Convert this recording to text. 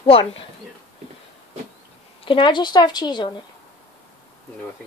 One. Yeah. Can I just have cheese on it? No, I think.